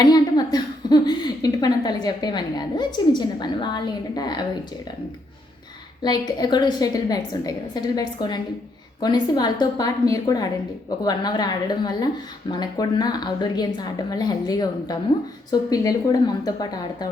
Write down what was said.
పని అంటే మొత్తం ఇంటి పని అంతా వాళ్ళకి చెప్పేమని కాదు, చిన్న చిన్న పని వాళ్ళు ఏంటంటే అవాయిడ్ చేయడానికి. లైక్ ఎక్కడ షటిల్ బ్యాట్స్ ఉంటాయి కదా, షటిల్ బ్యాట్స్ కొనండి, కొనేసి వాళ్ళతో పాటు మీరు కూడా ఆడండి. ఒక 1 అవర్ ఆడడం వల్ల మనకు కూడా అవుట్డోర్ గేమ్స్ ఆడడం వల్ల హెల్తీగా ఉంటాము. సో పిల్లలు కూడా మనతో పాటు ఆడుతూ.